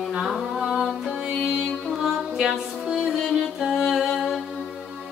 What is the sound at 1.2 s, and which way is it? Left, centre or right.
Music, centre.